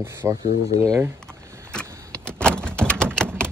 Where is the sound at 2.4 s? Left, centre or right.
Centre.